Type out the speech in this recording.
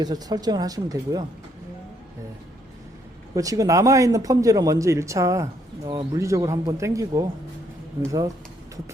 그래서 설정을 하시면 되고요. 예. 지금 남아있는 펌제로 먼저 1차 물리적으로 한번 당기고, 그래서 두피.